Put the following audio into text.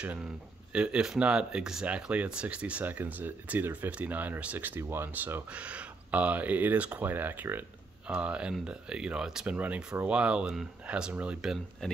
If not exactly at 60 seconds, it's either 59 or 61. So it is quite accurate. And you know, it's been running for a while and hasn't really been any